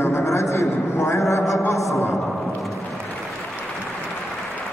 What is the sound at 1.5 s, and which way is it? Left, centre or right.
Speech, left.